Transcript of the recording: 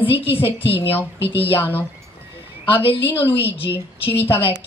Zichi Settimio, Pitigliano. Avellino Luigi, Civitavecchia.